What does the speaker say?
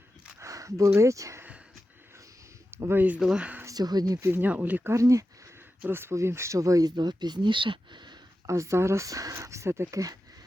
Болить. Виїздила сьогодні півдня у лікарні. Розповім, що виїздила пізніше. А зараз все-таки.